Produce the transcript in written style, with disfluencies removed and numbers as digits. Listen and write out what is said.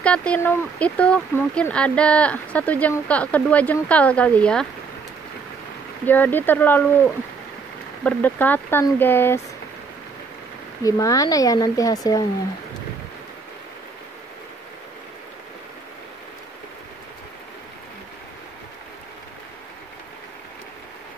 Katinum itu mungkin ada satu jengkal, kedua jengkal kali ya. Jadi terlalu berdekatan guys. Gimana ya nanti hasilnya?